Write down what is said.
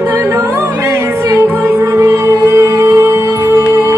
में से गुजरी।